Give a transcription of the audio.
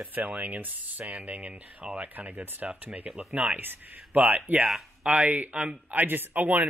Filling and sanding and all that kind of good stuff to make it look nice. But yeah, I wanted